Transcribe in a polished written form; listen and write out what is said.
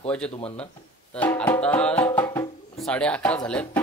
दाखवायचे तुम्हाला. तर आता 11:30 झालेत.